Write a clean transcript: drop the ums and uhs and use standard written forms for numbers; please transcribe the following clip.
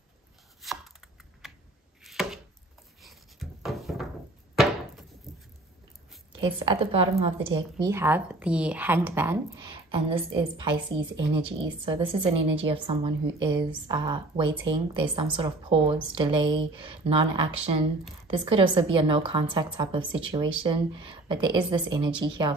Okay, so at the bottom of the deck, we have the Hanged Man, and this is Pisces energy. So this is an energy of someone who is waiting. There's some sort of pause, delay, non-action. This could also be a no contact type of situation, but there is this energy here of